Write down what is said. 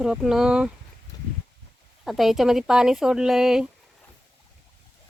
खुरपणं. आता याच्यामध्ये पाणी सोडलंय.